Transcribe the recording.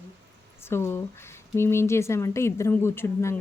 So మేము ఏం చేసామంటే ఇద్దరం కూర్చుంటున్నాం.